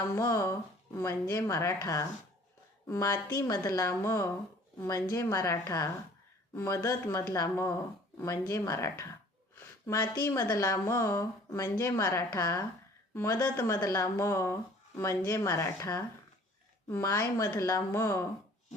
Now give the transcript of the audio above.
म म्हणजे मराठा, मातीमधला म म्हणजे मराठा, मदतमधला म म्हणजे मराठा. मातीमधला म म्हणजे मराठा, मदतमधला म म्हणजे मराठा, मायमधला म.